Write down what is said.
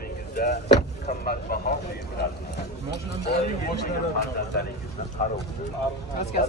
Qimmatbaho buyumlarni farzandlaringizni qarovsiz.